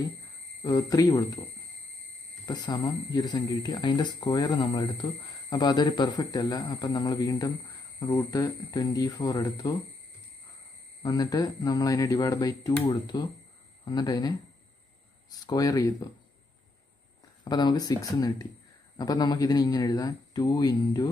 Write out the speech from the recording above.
3 കൊടുത്തു. അപ്പോൾ സമം ഈ ഒരു സംഖ്യ കിട്ടി. അതിന്റെ സ്ക്വയർ നമ്മളെടുത്തു. അപ്പോൾ അതൊരു പെർഫെക്റ്റ് അല്ല. അപ്പം നമ്മൾ വീണ്ടും റൂട്ട് 24 എടുത്തു. എന്നിട്ട് നമ്മളതിനെ ഡിവൈഡ് ബൈ 2 കൊടുത്തു. എന്നിട്ട് അതിനെ സ്ക്വയർ ചെയ്തു. അപ്പോൾ നമുക്ക് 6 എന്ന് കിട്ടി. അപ്പം നമുക്കിതിനെ ഇങ്ങനെ എഴുതാം, 2 ഇൻറ്റു.